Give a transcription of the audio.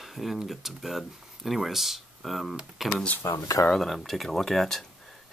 And get to bed. Anyways, Kennan's found the car that I'm taking a look at.